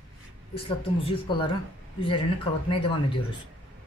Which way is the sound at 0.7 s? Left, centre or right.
Centre.